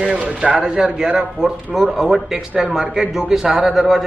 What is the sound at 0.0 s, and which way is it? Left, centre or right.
A man's voice, centre.